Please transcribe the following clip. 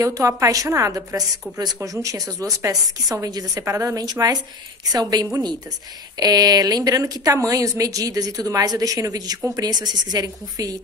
Eu tô apaixonada por esse conjuntinho, essas duas peças que são vendidas separadamente, mas que são bem bonitas. Lembrando que tamanhos, medidas e tudo mais, eu deixei no vídeo de comprinha, se vocês quiserem conferir.